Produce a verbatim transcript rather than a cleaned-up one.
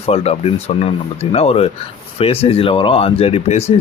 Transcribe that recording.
Default அப்படின்னு சொன்னோன்னு பார்த்தீங்கன்னா ஒரு பேசேஜில் வரும், அஞ்சு அடி பேசேஜ்.